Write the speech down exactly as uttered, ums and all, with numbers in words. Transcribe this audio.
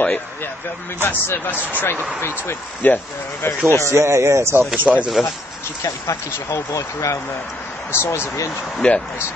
Yeah, yeah, but I mean that's uh, that's a trait of the V-twin. Yeah, of course. Yeah, yeah. It's half the size of it. You can package your whole bike around the, the size of the engine. Yeah. Basically.